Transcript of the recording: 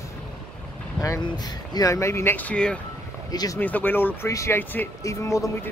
And, you know, maybe next year it just means that we'll all appreciate it even more than we did.